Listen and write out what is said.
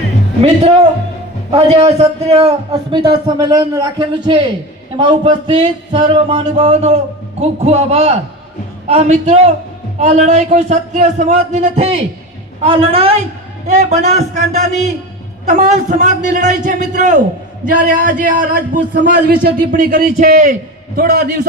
મિત્રો, આજે આ ક્ષત્રિય અસ્મિતા સંમેલન રાખેલું છે, એમાં ઉપસ્થિત સર્વ મહાનુભાવોનો ખૂબ ખૂબ આભાર. આ મિત્રો, આ લડાઈ કોઈ ક્ષત્રિય સમાજની નથી, આ લડાઈ એ બનાસકાંઠાની તમામ સમાજની લડાઈ છે. મિત્રો, જ્યારે આજે આ રાજપૂત સમાજ વિશે ટિપ્પણી કરી છે, થોડા દિવસો.